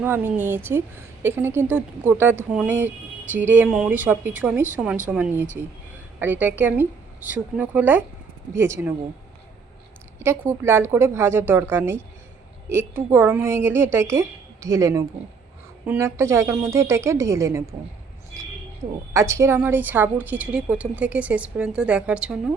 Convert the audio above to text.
আমি নিয়েছি। এখানে কিন্তু গোটা ধনে, জিরে, মৌরি সব কিছু আমি সমান সমান নিয়েছি। আর এটাকে আমি শুকনো খোলায় ভেজে নেব। এটা খুব লাল করে ভাজার দরকার নেই, একটু গরম হয়ে গেলে এটাকে ঢেলে নেব, অন্য একটা জায়গার মধ্যে এটাকে ঢেলে নেব। তো আজকের আমার এই সাবুর খিচুড়ি প্রথম থেকে শেষ পর্যন্ত দেখার জন্য।